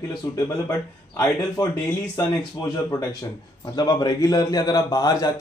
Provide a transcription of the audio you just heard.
के लिए सूटेबल है, but ideal for daily sun exposure protection. मतलब आप रेगुलरली अगर आप बाहर जाते